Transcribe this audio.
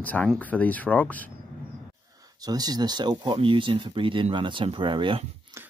Tank for these frogs. So this is the setup what I'm using for breeding Rana temporaria.